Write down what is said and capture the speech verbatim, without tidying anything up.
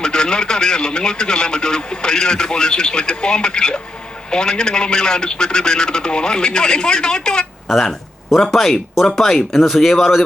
പറ്റും? എല്ലാവർക്കും അറിയാലോ. നിങ്ങൾക്ക് ചെല്ലാൻ പറ്റും? ഒരു ധൈര്യമായിട്ട് പോലീസ് സ്റ്റേഷനിലേക്ക് പോകാൻ പറ്റില്ല. പോണെങ്കിൽ നിങ്ങൾ ഒന്നെങ്കിൽ ആന്റിസിപ്പേറ്ററി ബെയിൽ എടുത്തിട്ട് പോകണം, അല്ലെങ്കിൽ ഇപ്പോൾ ഇപ്പോൾ നോട്ട് അതാണ് ഉറപ്പായും ഉറപ്പായും എന്ന് സുജയ് പാർവതി.